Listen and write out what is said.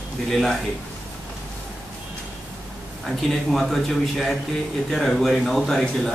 दिलेला आहे. आणखीन एक महत्त्वाचे विषय आहे, ते येत्या रविवारी 9 तारखेला.